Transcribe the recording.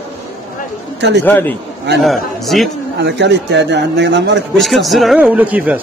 Qualité. غالي. زيد. هذا qualité، هذا عندنا la marque. واش كتزرعوه ولا كيفاش؟